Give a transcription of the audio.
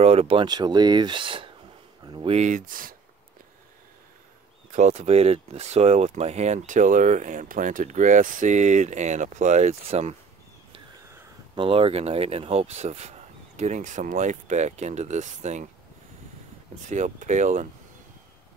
Out a bunch of leaves and weeds. Cultivated the soil with my hand tiller and planted grass seed and applied some Milorganite in hopes of getting some life back into this thing. You can see how pale and